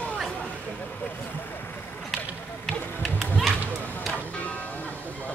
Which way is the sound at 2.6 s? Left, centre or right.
Centre.